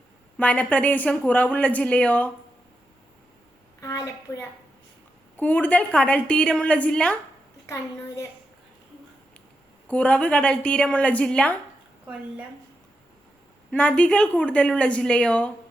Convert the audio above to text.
വനപ്രദേശം കുറവുള്ള ജില്ലയോ? ആലപ്പുഴ. കൂടുതൽ കടൽ തീരമുള്ള ജില്ല? കണ്ണൂര്. കുറവ് കടൽ തീരമുള്ള ജില്ല? കൊല്ലം. നദികൾ കൂടുതലുള്ള ജില്ലയോ?